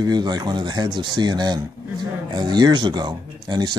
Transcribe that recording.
Interviewed like one of the heads of CNN years ago, and he said.